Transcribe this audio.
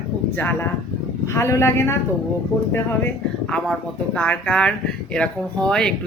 খুব জ্বালা, ভালো লাগে না, তবুও করতে হবে। আমার মতো কার কার এরকম হয় একটু।